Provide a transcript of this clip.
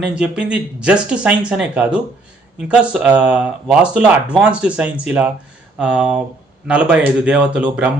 నేను చెప్పింది just science అనే కాదు, ఇంకా వాస్తులో అడ్వాన్స్డ్ సైన్స్ ఇలా 45 దేవతలు, బ్రహ్మ.